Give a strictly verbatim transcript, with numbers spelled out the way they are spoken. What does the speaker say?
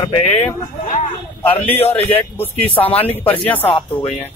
पे अर्ली और रिजेक्ट उसकी सामान्य की पर्चियां समाप्त हो गई हैं।